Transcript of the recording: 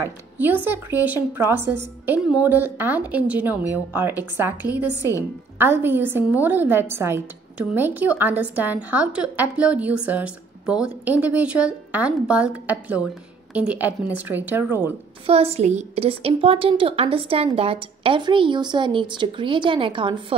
User creation process in Moodle and in Gnomio are exactly the same. I'll be using Moodle website to make you understand how to upload users, both individual and bulk upload, in the administrator role. Firstly, it is important to understand that every user needs to create an account.